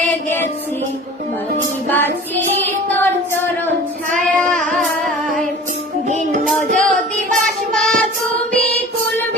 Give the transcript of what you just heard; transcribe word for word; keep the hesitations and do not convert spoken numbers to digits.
গেছি, মরি বাঁচি তোর চরণ ছায়ায়। ভিন্ন যদি বাসবা তুমি কুল।